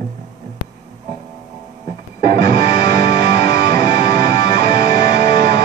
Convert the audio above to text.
(no speech)